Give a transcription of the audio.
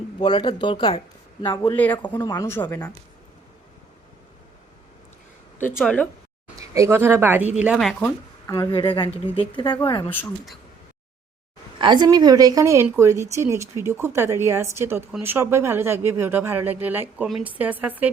বলাটা দরকার, না বললে এরা কখনো মানুষ হবে না। তো চলো, এই কথাটা বাদিয়ে দিলাম। এখন আমার ভিডিওটা কন্টিনিউ দেখতে থাকো আর আমার সঙ্গে থাকো। আজ আমি ভিডিওটা এখানে এন্ড করে দিচ্ছি। নেক্সট ভিডিও খুব তাড়াতাড়ি আসছে, ততক্ষণে সবাই ভালো থাকবে। ভিডিওটা ভালো লাগলে like, comment, share, subscribe.